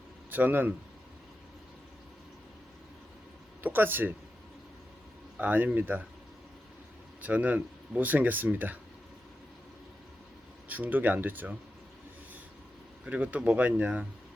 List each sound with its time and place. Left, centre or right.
0.3 s speech: right
3.6 s speech: right
5.4 s speech: right
7.2 s speech: centre
10.7 s speech: right
13.1 s speech: centre